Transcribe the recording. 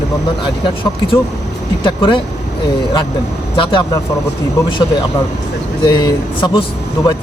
নিবন্ধন, ID card সব কিছু ঠিকঠাক করে রাখবেন, যাতে আপনার পরবর্তী ভবিষ্যতে আপনার যে সাপোজ দুবাইতে।